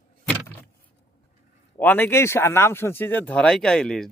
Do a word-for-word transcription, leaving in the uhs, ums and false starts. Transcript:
অনেকেই নাম শুনছি যে ধরাইকা ইলিশ।